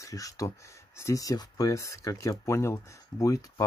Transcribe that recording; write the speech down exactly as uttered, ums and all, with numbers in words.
Если что. Здесь F P S, как я понял, будет по